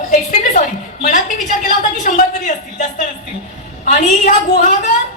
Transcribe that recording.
Extremely sorry, मनात मी विचार केला होता की 100 तरी असतील, जास्त नसतील. आणि या गुहागर.